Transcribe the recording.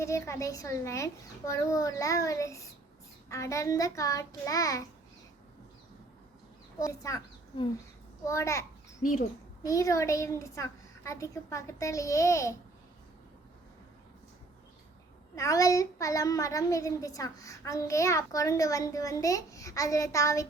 சிறிய கதை சொல்றேன். ஒரு ஊரில் ஒரு அடர்ந்த காட்டில் இருந்துச்சான். ஓடை. நீரோடை. நீரோடை இருந்துச்சான். அதுக்கு பக்கத்துலயே நாவல் பழம் மரம் இருந்துச்சான். அங்கே குரங்கு வந்து வந்து அதில் தாவி.